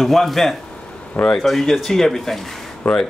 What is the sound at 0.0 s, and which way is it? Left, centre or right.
A man's voice, centre.